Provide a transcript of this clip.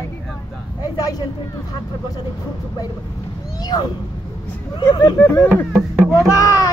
এই যাইছেন তুই একটু ফাট ফাট বসা দেখ, ফুক ফুক বাইরে। ও ভাই।